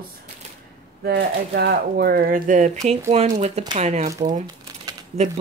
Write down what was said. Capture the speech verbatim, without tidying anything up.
That I got were the pink one with the pineapple, the